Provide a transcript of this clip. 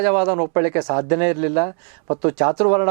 ಸಮಾಜವಾದವನ್ನು ಒಪ್ಪಳಿಕೆ ಸಾಧ್ಯನೇ ಇರಲಿಲ್ಲ ಮತ್ತು ಚಾತುರ್ವರ್ಣ.